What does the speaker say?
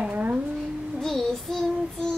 魚仙子。